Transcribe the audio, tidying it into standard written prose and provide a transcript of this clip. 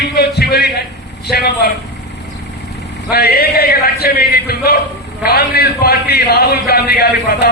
చివరి క్షణం వరకు నా ఏకైక లక్ష్యం ఏదైతుందో కాంగ్రెస్ పార్టీ రాహుల్ గాంధీ గారి.